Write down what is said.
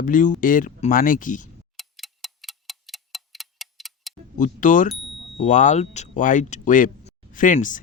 এর মানে কি? উত্তর, world wide web. Friends,